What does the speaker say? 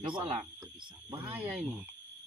Coba lah. Bahaya ini.